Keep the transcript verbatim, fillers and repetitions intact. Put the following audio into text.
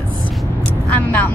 I'm a mountain.